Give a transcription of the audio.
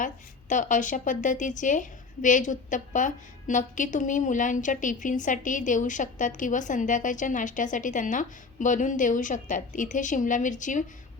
तर अशा पद्धतीचे व्हेज उत्तप्पा नक्की तुम्ही मुलांच्या टिफिनसाठी देऊ शकतात किंवा संध्याकाळच्या नाश्त्यासाठी त्यांना बनवून देऊ शकतात. इथे शिमला मिरची.